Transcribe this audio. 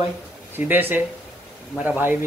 भाई सीधे से, मेरा भाई भी।